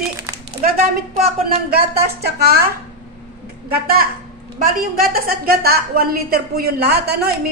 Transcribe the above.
Gagamit po ako ng gatas tsaka gata. Bali yung gatas at gata, 1 liter po yun lahat. Ano,